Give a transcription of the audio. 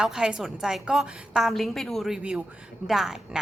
ใครสนใจก็ตามลิงก์ไปดูรีวิวได้นะ